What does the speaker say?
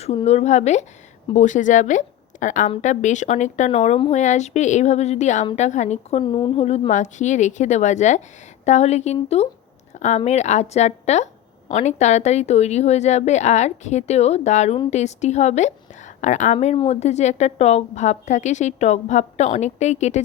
সুন্দরভাবে বসে যাবে আর আমটা বেশ অনেকটা নরম হয়ে আসবে। এইভাবে যদি আমটা খানিকক্ষণ নুন হলুদ মাখিয়ে রেখে দেওয়া যায় তাহলে কিন্তু আমের আচারটা অনেক তাড়াতাড়ি তৈরি হয়ে যাবে আর খেতেও দারুণ টেস্টি হবে। আর আমের মধ্যে যে একটা টক ভাব থাকে সেই টক ভাবটা অনেকটাই কেটে।